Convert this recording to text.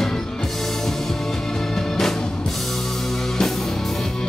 (no speech)